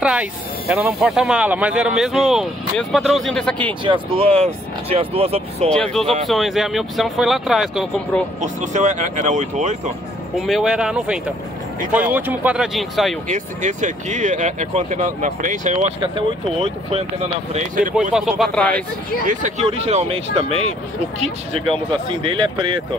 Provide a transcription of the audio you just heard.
Trás, era no porta-mala, mas era o mesmo padrãozinho desse aqui. Tinha as duas opções. Tinha as duas né? opções, e a minha opção foi lá atrás, quando comprou. O seu era 88? O meu era 90. Então, foi o último quadradinho que saiu. Esse aqui é com antena na frente, aí eu acho que até 88 foi antena na frente. Depois passou para trás. Esse aqui originalmente também, o kit, digamos assim, dele é preto.